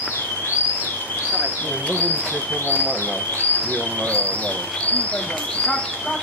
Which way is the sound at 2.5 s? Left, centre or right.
Left.